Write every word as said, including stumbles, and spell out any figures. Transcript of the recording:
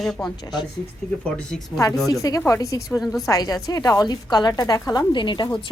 পঞ্চাশ। Thirty six থেকে forty six. Thirty six থেকে ফর্টি সিক্স পর্যন্ত সাইজ আছে। এটা অলিভ কালারটা দেখালাম, দেন এটা হচ্ছে।